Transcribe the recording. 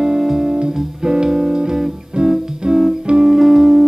(no speech)